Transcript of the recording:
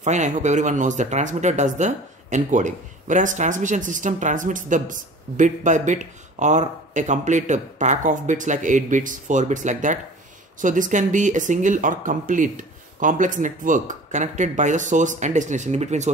Fine, I hope everyone knows the transmitter does the encoding, whereas transmission system transmits the bit by bit or a complete pack of bits like 8 bits, 4 bits like that. So this can be a single or complete complex network connected by the source and destination. In between source